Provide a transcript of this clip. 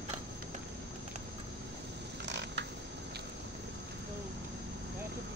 So that's what